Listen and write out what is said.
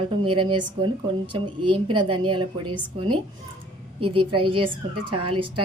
మిరం వేసుకొని కొంచెం ఏంపిన ధనియాల పొడి వేసుకొని ఇది ఫ్రై చేసుకుంటే చాలా ఇష్టం.